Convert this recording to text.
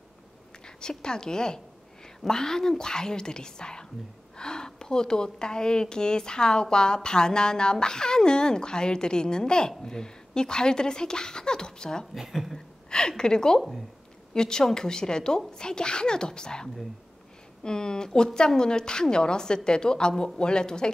식탁 위에 많은 과일들이 있어요. 네. 포도, 딸기, 사과, 바나나 많은 과일들이 있는데 네. 이 과일들의 색이 하나도 없어요. 네. 그리고 네. 유치원 교실에도 색이 하나도 없어요. 네. 옷장 문을 탁 열었을 때도 뭐 원래도 색이